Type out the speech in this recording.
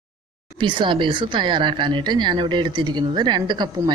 Pizza base തയ്യാറാക്കാനായിട്ട് ഞാനിവിടെ എടുത്തിരിക്കുന്നത് 2 കപ്പ്.